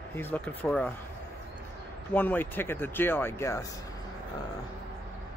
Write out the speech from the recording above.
He's looking for a one-way ticket to jail, I guess.